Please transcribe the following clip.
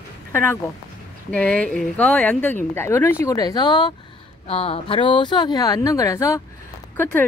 편하고. 네, 일거양득입니다. 이런 식으로 해서 바로 수확해 왔는 거라서 끝을.